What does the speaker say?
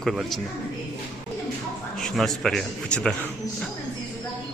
Koyuyorlar içine. Şunlar süper ya. Fıçıda.